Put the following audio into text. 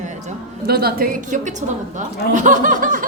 너 나 되게 귀엽게 쳐다본다.